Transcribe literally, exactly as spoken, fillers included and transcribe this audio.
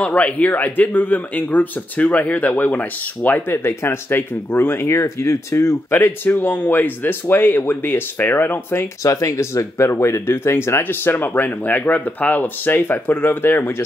Right here, I did move them in groups of two right here. That way when I swipe it, they kind of stay congruent here. If you do two, if I did two long ways this way, it wouldn't be as fair, I don't think. So I think this is a better way to do things, and I just set them up randomly. I grabbed the pile of safe, I put it over there, and we just